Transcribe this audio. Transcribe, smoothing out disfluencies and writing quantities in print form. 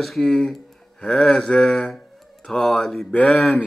Ki haze talibani.